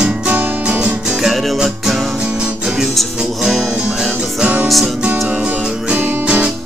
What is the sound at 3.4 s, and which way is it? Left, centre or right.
Music, centre.